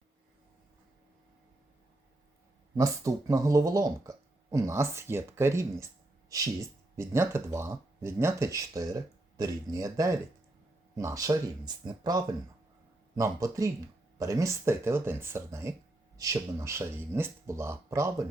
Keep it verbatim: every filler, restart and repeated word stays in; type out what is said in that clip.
Наступна головоломка. У нас є така рівність. шість відняти два відняти чотири дорівнює дев'ять. Наша рівність неправильна. Нам потрібно перемістити один сірник, щоб наша рівність була правильною.